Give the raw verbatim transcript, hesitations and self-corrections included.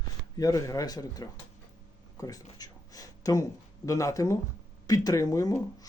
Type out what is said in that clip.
Я розіграю серед трьох користувачів. Тому донатимо, підтримуємо.